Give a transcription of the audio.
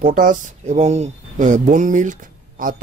Potash এবং বোন milk আর।